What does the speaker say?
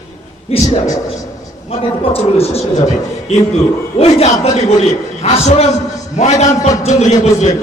মিশে যাবে, মাটিতে পচে গেলে শেষ হয়ে যাবে। কিন্তু ওই যে আধ্যাত্মিক বডি হাসরের ময়দান পর্যন্ত গিয়ে বসবে।